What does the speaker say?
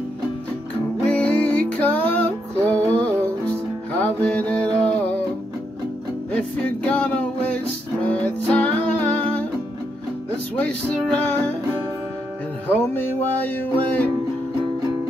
Can we come close, having it all? If you're gonna waste my time, let's waste it right and hold me while you wait.